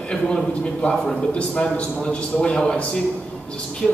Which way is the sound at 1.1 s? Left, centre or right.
Centre.